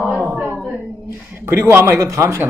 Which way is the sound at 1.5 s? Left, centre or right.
Right.